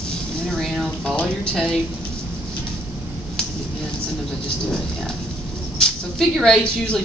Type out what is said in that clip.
And around, follow your tape. And again, sometimes I just do it half. So figure eight's usually